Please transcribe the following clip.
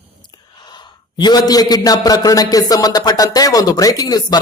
ಯುವತಿಯ ಕಿಡ್ನಾಪ್ ಪ್ರಕರಣಕ್ಕೆ ಸಂಬಂಧಪಟ್ಟಂತೆ ಒಂದು ಬ್ರೇಕಿಂಗ್ ನ್ಯೂಸ್.